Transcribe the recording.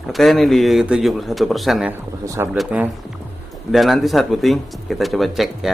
Oke, ini di 71% ya proses update-nya. Dan nanti saat booting kita coba cek ya.